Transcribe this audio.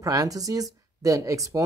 Parentheses, then exponent.